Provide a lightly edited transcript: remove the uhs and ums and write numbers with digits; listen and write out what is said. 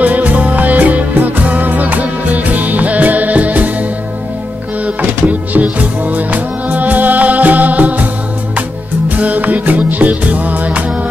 पाए मकाम जिंदगी है, कभी कुछ खोया कभी कुछ पाया।